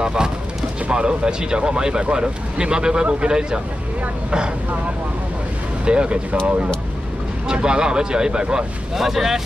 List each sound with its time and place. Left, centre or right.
0.0 s speech: centre
5.9 s speech: right
8.9 s speech: centre